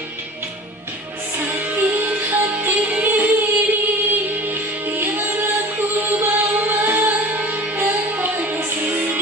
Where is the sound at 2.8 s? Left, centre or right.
Right.